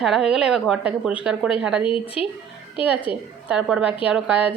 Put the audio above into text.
ঝাড়া হয়ে গেলে এবার ঘরটাকে পরিষ্কার করে ঝাড়া দিয়ে দিচ্ছি, ঠিক আছে। তারপর বাকি আরও কাজ।